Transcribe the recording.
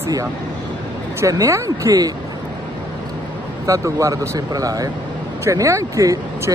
Cioè neanche, tanto guardo sempre là, cioè neanche c'è.